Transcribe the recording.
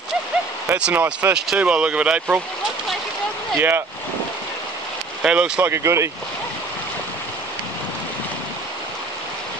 That's a nice fish too by the look of it, April. It looks like it, doesn't it? Yeah. That looks like a goodie.